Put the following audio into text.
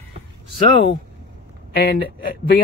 So, and be